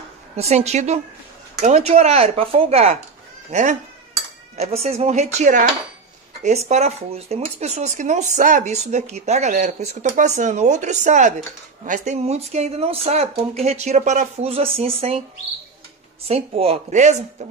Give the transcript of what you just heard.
No sentido anti-horário, para folgar, né? Aí vocês vão retirar esse parafuso. Tem muitas pessoas que não sabem isso daqui, tá, galera? Por isso que eu tô passando. Outros sabem, mas tem muitos que ainda não sabem como que retira parafuso assim, sem porca, beleza? Então,